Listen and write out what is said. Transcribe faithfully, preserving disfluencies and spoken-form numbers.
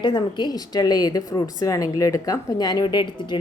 നമുക്ക് ഇഷ്ടമുള്ള ഏത് ഫ്രൂട്ട്സ് വേണമെങ്കിലും എടുക്കാം. അപ്പോൾ ഞാനിവിടെ എടുത്തിട്ടുള്ള